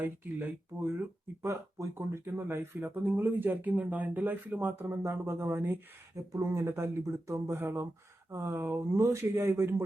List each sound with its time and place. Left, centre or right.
0.0 s speech: right
4.8 s speech: right
6.1 s speech: right
7.3 s speech: right
7.5 s speech: right